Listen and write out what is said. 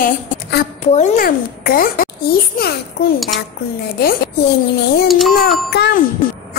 അപ്പോൾ നമുക്ക് ഈ സ്നാക്ക് ഉണ്ടാക്കുന്നത് എങ്ങനെയൊന്ന് നോക്കാം.